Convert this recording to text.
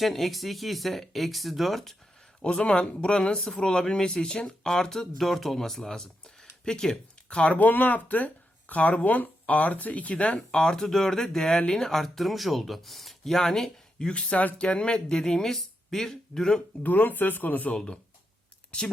Eksi 2 ise eksi 4. O zaman buranın 0 olabilmesi için artı 4 olması lazım. Peki karbon ne yaptı? Karbon artı 2'den artı 4'e değerliğini arttırmış oldu. Yani yükseltgenme dediğimiz bir durum söz konusu oldu. Şimdi